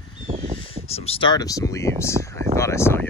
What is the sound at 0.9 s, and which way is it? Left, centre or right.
Speech, left.